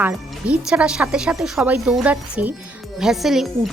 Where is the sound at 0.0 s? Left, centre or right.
Centre.